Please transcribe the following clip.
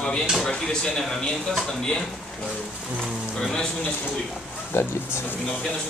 Va bien, por aquí decían herramientas también, pero no es un estudio. Gadgets. La tecnología no es